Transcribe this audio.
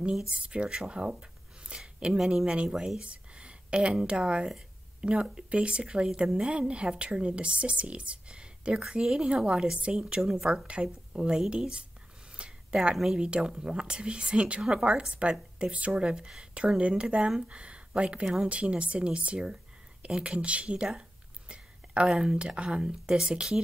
Needs spiritual help in many, many ways. And no, basically the men have turned into sissies. They're creating a lot of Saint Joan of Arc type ladies that maybe don't want to be Saint Joan of Arcs, but they've sort of turned into them, like Valentina Sidney Sear and Conchita, and this Akita.